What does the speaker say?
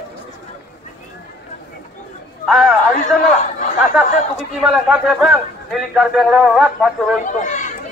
Reason la, success kopi pima nangthan aphrang, neli Karbi Anglong arat pachoro itum.